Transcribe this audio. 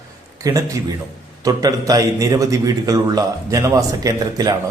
കിണറ്റിൽ വീണു. തൊട്ടടുത്തായി നിരവധി വീടുകളുള്ള ജനവാസ കേന്ദ്രത്തിലാണ്.